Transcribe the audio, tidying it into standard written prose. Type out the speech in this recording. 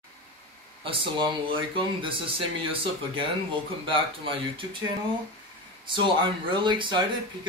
Assalamu alaikum, this is Sami Yusuf again. Welcome back to my YouTube channel. So I'm really excited because